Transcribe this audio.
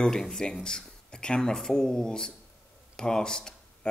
Building things. A camera falls past.